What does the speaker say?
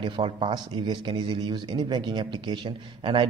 Default pass. You guys can easily use any banking application, and I